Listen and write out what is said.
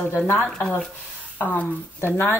The knot